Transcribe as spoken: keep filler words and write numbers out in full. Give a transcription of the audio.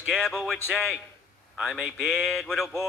Gabba would say, I'm a bad little boy.